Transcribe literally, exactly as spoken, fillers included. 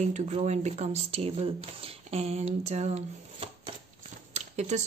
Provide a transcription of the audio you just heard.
To grow and become stable. And uh, if this